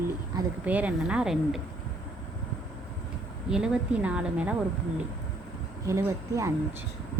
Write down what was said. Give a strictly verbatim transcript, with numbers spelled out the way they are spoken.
அதுக்கு பேர் என்னென்னா ரெண்டு. எழுபத்தி நாலு மேலே ஒரு புள்ளி, எழுபத்தி அஞ்சு.